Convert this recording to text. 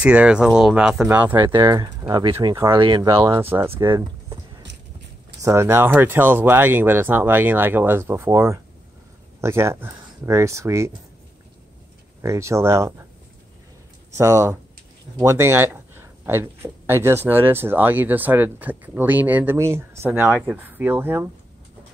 See, there's a little mouth-to-mouth right there between Carly and Bella, so that's good. So now her tail's wagging, but it's not wagging like it was before. Look at, very sweet, very chilled out. So one thing I just noticed is Augie just started to lean into me, so now I could feel him.